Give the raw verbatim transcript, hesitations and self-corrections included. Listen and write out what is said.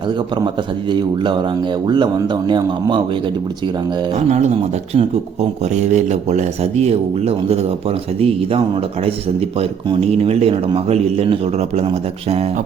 அதுக்கப்புறம் பார்த்தா சதிதேவி உள்ளே வராங்க. உள்ளே வந்த உடனே அவங்க அம்மாவை போய் கட்டி பிடிச்சிக்கிறாங்க. ஆனாலும் நம்ம தக்ஷனுக்கு கோவம் குறையவே இல்லை போல. சதியை உள்ளே வந்ததுக்கப்புறம் சதி இதான் உன்னோட கடைசி சந்திப்பாக இருக்கும், நீ இனிமேல் என்னோட மகள் இல்லைன்னு சொல்கிறாப்புல நம்ம தக்ஷன்.